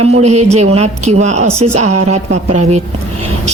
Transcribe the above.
त्यामुळे हे जेवणात किंवा असेच आहारात वापरावेत.